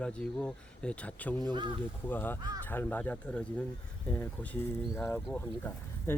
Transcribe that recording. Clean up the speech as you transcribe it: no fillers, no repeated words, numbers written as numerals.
가지고 좌청룡 우백호가 잘 맞아 떨어지는 곳이라고 합니다.